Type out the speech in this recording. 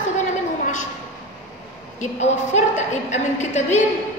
اخد أنا منهم 10، يبقى وفرت، يبقى من كتابين.